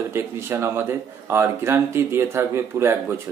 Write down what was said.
Technician আমাদের, আর guarantee দিয়ে থাকবে পুরো 1 বছর।